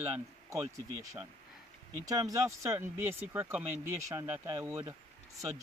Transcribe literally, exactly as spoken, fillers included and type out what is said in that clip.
Cultivation. In terms of certain basic recommendation that I would suggest.